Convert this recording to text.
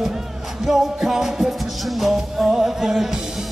No competition, no other.